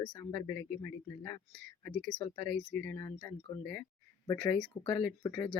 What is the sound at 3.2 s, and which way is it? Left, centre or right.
Speech, right.